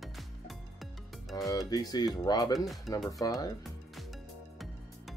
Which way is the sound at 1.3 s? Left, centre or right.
Centre.